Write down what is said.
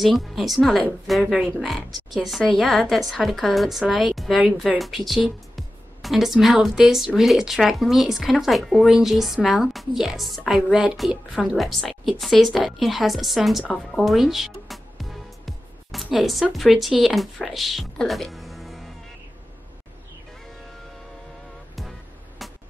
And it's not like very, very matte. Okay, so yeah, that's how the color looks like. Very, very peachy. And the smell of this really attracts me. It's kind of like orangey smell. Yes, I read it from the website. It says that it has a scent of orange. Yeah, it's so pretty and fresh. I love it.